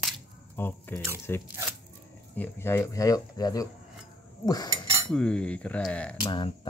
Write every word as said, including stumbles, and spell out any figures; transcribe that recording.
Oke, sip. Yuk, bisa yuk, bisa yuk, lihat yuk. Wih, keren. Mantap.